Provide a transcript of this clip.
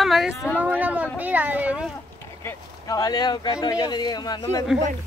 Mamá dice. Una mordida le di. Cabalero, cuando yo le digo, mamá, no me gusta.